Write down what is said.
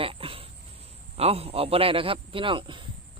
เอาออกมาได้แล้วครับ พี่น้อง